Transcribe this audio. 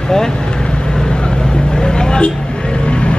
ഏ?